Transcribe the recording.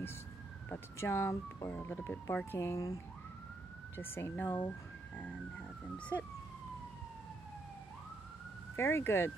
He's about to jump or a little bit barking, just say no and have him sit. Very good.